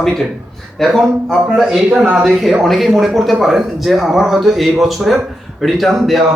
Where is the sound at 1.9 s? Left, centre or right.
Centre.